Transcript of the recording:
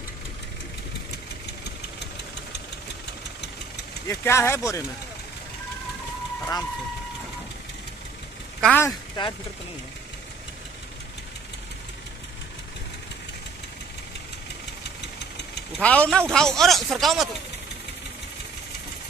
ये क्या है बोरे में? आराम से। कहाँ टायर फिटर तो नहीं है। उठाओ ना, उठाओ, अरे सरकाओ मत।